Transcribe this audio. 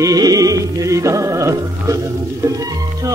늙어가는.